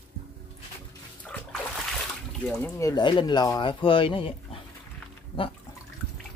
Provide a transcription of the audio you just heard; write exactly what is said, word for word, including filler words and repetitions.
Giờ giống như để lên lò phơi nó vậy đó.